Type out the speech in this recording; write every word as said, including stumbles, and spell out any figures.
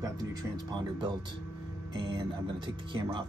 Got the new transponder built, and I'm gonna take the camera off.